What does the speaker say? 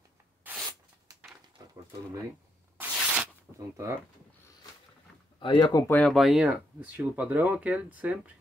Tá cortando bem. Então tá. Aí acompanha a bainha estilo padrão, aquele de sempre.